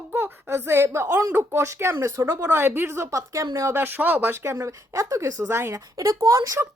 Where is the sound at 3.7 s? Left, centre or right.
Right.